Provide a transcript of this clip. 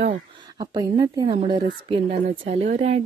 അപ്പോൾ ഇന്നത്തെ നമ്മുടെ റെസിപ്പി എന്താണെന്ന് വെച്ചാൽ ഒരു